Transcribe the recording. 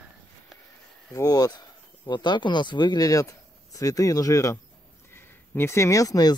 Вот. Вот так у нас выглядят цветы инжира. Не все местные.